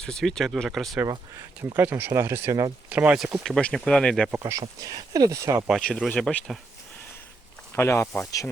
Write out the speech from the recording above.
Суцвіттях дуже красиво. Тим кажуть, що вона агресивна. Тримається купки, більш нікуди не йде поки що. І тут ось апачі, друзі, бачите? Аля апачі.